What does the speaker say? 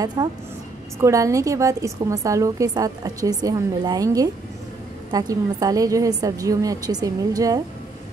था। इसको डालने के बाद इसको मसालों के साथ अच्छे से हम मिलाएंगे ताकि मसाले जो है सब्जियों में अच्छे से मिल जाए।